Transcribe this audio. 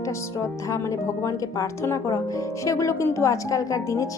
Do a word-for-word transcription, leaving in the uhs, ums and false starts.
একটা শ্রদ্ধা, মানে ভগবানকে প্রার্থনা করা, সেগুলো কিন্তু আজকালকার দিনে।